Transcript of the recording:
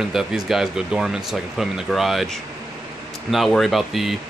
That these guys go dormant so I can put them in the garage, not worry about the